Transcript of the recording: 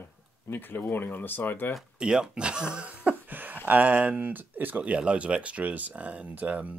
Nuclear warning on the side there. Yep. And it's got, yeah, loads of extras, and